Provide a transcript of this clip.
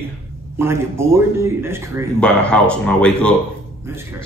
When I get bored, dude, that's crazy. Buy a house when I wake up. That's crazy.